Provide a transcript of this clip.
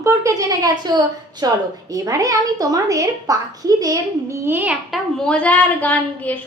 সম্পর্কে জেনে গেছো। চলো এবারে আমি তোমাদের পাখিদের নিয়ে একটা মজার গান গেয়ে।